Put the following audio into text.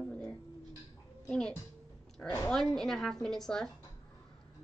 Over there. Dang it. Alright, 1.5 minutes left.